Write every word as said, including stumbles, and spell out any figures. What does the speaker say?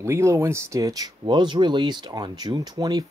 Lilo and Stitch was released on June twenty-fourth.